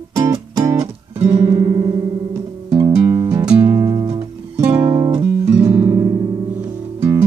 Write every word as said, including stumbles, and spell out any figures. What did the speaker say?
(no speech)